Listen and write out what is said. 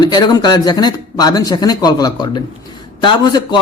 এরকম কালার যেখানে পাবেন সেখানে কলকলা করবেন। তারপর হচ্ছে।